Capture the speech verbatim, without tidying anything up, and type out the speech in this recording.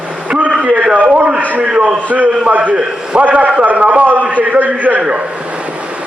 Türkiye'de on üç milyon sığınmacı bacaklarına bağlı bir şekilde yüzemiyor.